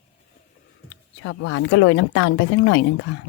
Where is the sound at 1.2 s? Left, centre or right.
Left.